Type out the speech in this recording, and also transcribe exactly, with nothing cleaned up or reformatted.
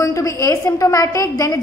Going to be asymptomatic, then it's